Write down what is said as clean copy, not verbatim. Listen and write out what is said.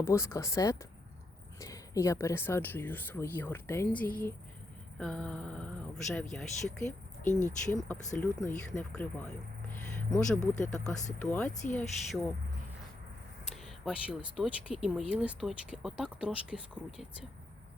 Або з касет я пересаджую свої гортензії вже в ящики і нічим абсолютно їх не вкриваю. Може бути така ситуація, що ваші листочки і мої листочки отак трошки скрутяться.